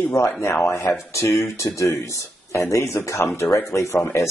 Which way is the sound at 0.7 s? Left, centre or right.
Left.